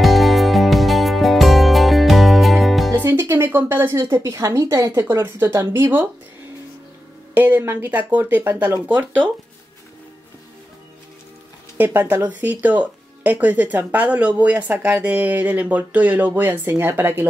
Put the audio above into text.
Lo siguiente que me he comprado ha sido este pijamita en este colorcito tan vivo. Es de manguita corta y pantalón corto. El pantaloncito es con este estampado. Lo voy a sacar del envoltorio y lo voy a enseñar para que lo